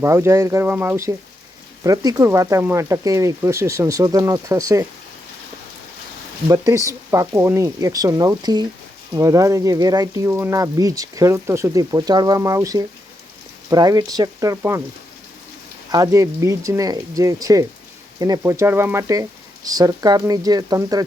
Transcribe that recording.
ભાવ જાહેર કરવામાં આવશે. પ્રતિકૂળ વાતાવરણમાં ટકે એવી કૃષિ સંશોધનો થશે. 32 પાકોની 109થી વધારે જે વેરાયટીઓના બીજ ખેડૂતો સુધી પહોંચાડવામાં આવશે. પ્રાઇવેટ સેક્ટર પણ આ જે બીજને જે છે એને પહોંચાડવા માટે સરકારની જે તંત્ર.